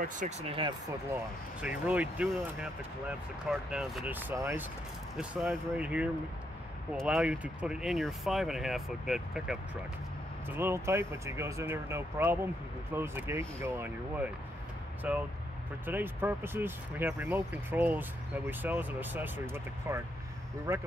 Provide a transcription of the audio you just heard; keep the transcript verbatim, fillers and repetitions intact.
Six and a half foot long. So you really do not have to collapse the cart down to this size. This size right here will allow you to put it in your five and a half foot bed pickup truck. It's a little tight, but it goes in there no problem. You can close the gate and go on your way. So for today's purposes, we have remote controls that we sell as an accessory with the cart. We recommend